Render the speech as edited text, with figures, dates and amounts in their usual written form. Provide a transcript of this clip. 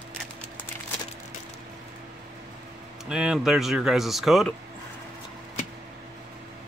And there's your guys' code.